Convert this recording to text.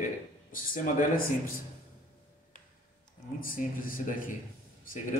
O sistema dela é simples. É muito simples esse daqui. O segredo.